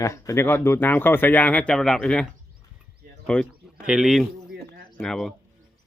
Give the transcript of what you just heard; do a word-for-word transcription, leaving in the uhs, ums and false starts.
นะตอนนี้ก็ดูดน้ำเข้าสายยางครับจับระดับอีกนะ โอ้ยเทลีน นะครับผม